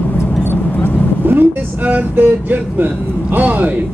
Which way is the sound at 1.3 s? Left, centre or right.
Right.